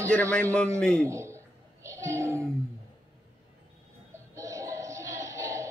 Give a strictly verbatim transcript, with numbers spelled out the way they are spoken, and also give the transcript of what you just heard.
Danger my mummy.